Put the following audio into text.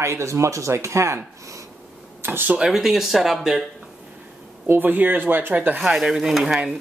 Hide as much as I can. So everything is set up there. Over here is where I tried to hide everything behind.